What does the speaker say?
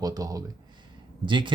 কত হবে? যে।